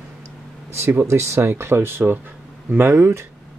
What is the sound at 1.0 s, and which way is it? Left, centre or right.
Speech, right.